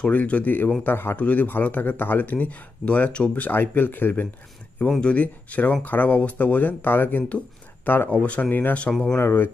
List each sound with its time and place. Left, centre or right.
0.0 s speech: left
1.1 s speech: left
3.4 s speech: left